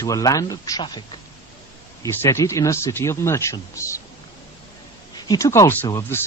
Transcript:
A land of traffic. He set it in a city of merchants. He took also of the